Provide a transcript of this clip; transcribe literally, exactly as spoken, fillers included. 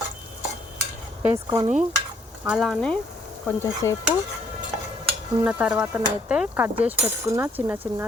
వేసుకొని అలానే కొంచెంసేపు ఉన్న తర్వాతనైతే కట్ చేసి పెట్టుకున్న చిన్న చిన్న.